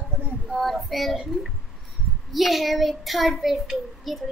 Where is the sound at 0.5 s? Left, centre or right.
Centre.